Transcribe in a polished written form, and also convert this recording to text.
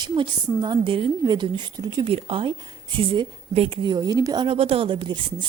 Açısından derin ve dönüştürücü bir ay sizi bekliyor. Yeni bir araba da alabilirsiniz.